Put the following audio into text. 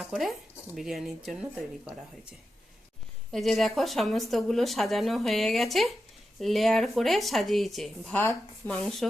করে বিরিয়ানির জন্য তৈরি করা হয়েছে। এই যে দেখো, সমস্তগুলো সাজানো হয়ে গেছে, লেয়ার করে সাজিয়েছে, ভাত, মাংস।